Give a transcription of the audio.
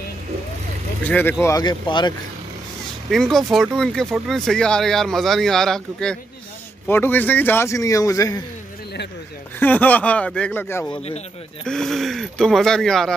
ये देखो आगे पार्क, इनके फोटो नहीं सही आ रहे यार, मज़ा नहीं आ रहा क्योंकि फोटो खींचने की जांच ही नहीं है मुझे। देख लो क्या बोल रहे हैं, तो मज़ा नहीं आ रहा।